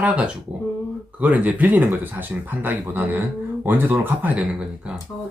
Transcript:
팔아가지고 그걸 이제 빌리는 거죠. 사실 판다기보다는 언제 돈을 갚아야 되는 거니까.